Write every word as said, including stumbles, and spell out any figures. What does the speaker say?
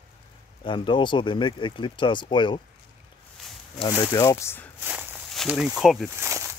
And also they make eucalyptus oil, and it helps during COVID.